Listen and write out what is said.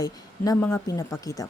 Na mga pinapakita.